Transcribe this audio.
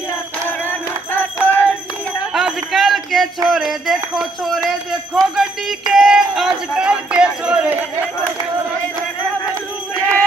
आजकल के छोरे देखो, छोरे देखो गड्डी के, आजकल के छोरे देखो, छोरे देखो।